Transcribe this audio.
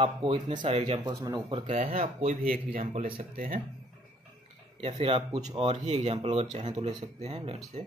आपको इतने सारे एग्जाम्पल्स मैंने ऊपर कराया है, आप कोई भी एक एग्जाम्पल ले सकते हैं या फिर आप कुछ और ही एग्जाम्पल अगर चाहें तो ले सकते हैं। Let's say.